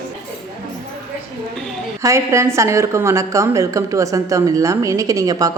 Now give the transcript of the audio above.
Hi friends, அனைவருக்கும் வணக்கம். Welcome to வசந்தம் இல்லம். இன்றைக்கி நீங்கள் பார்க்க